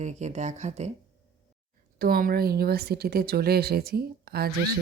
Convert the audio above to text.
দেখাতে। তো আমরা ইউনিভার্সিটিতে চলে এসেছি। আজ এসে।